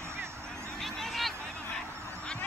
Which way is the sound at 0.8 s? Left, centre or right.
Centre.